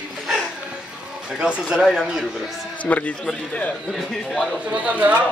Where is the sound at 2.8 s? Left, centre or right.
Centre.